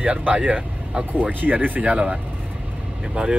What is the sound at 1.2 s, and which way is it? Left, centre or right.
Speech, right.